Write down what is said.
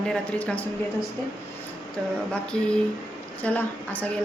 रात्रीच घासून घेत असते. तर बाकी चला, असा गेला.